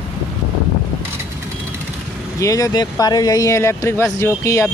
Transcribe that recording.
ये जो देख पा रहे हो यही है इलेक्ट्रिक बस, जो कि अब।